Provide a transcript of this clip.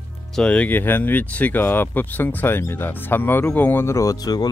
자, 여기 현 위치가 법성사입니다. 산마루 공원으로 쭉.